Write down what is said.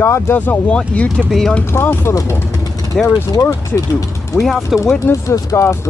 God doesn't want you to be unprofitable. There is work to do. We have to witness this gospel.